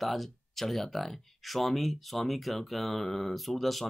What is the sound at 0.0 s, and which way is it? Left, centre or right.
Speech, centre.